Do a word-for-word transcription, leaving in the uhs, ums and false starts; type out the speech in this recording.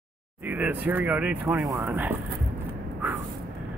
Do this. Here we go, day twenty-one.